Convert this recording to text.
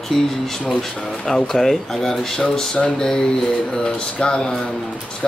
Keezy Smoke Shop. Okay. I got a show Sunday at Skyline.